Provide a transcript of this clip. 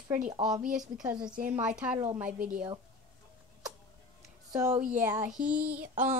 Pretty obvious because it's in my title of my video. So yeah, he